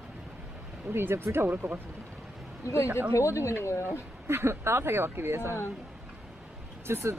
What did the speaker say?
우리 이제 불타오를 것 같은데? 이거 이제 데워주고 있는 거예요. 따뜻하게 먹기 위해서. 주스도.